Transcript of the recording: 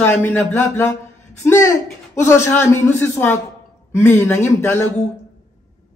Mina bla bla. Sne, uzoshaya mina usisi wakho. Mina ngimdala ku.